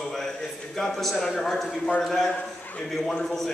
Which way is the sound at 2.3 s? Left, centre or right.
Left.